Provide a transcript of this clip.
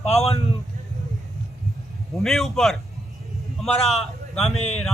પાવન ભૂમિ ઉપર અમારા ગામે.